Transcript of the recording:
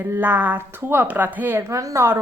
ลาทั่วประเทศเพราะฉะนั้นนอร์